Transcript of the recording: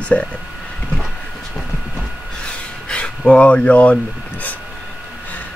At? Where all y'all niggas?